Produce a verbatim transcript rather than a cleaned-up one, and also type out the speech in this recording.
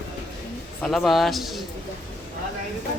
Palabas.